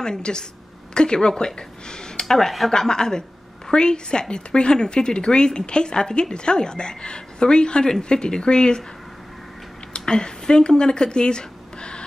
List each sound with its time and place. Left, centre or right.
0.0 s a woman's voice: centre
2.2 s speech: centre
2.7 s a woman's voice: centre
9.9 s speech: left